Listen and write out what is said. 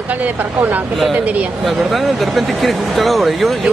Alcalde de Parcona, ¿qué pretendería? La verdad, de repente quiere ejecutar la obra. Yo